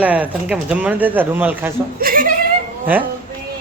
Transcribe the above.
તને કેમ જમવા નથી દેતા? રૂમાલ ખાશો હે?